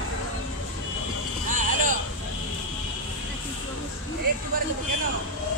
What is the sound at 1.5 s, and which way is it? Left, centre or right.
Vehicle, right.